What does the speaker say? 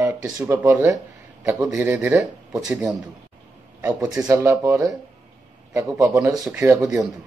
Tissue ପେପରରେ ତାକୁ ଧୀରେ ଧୀରେ ପୋଛି ଦିଅନ୍ତୁ। ଆଉ ପୋଛି ସାରିଲା ପରେ ତାକୁ ପବନରେ ଶୁଖିବାକୁ ଦିଅନ୍ତୁ।